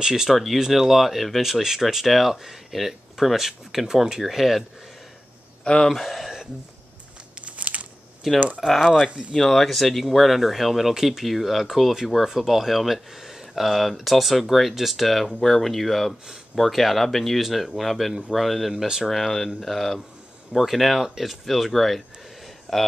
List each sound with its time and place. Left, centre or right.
0.0 s speech: centre
5.6 s speech: left
5.9 s speech: centre
7.4 s a sound: right
8.5 s speech: centre